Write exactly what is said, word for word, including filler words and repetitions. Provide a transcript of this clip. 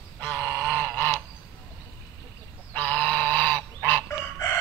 (no speech)